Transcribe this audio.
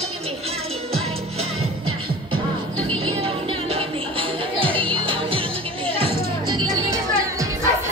Look at me, how you like that now? Look at you, now look at me. Look at you, now look at me. Look at you, now look at me.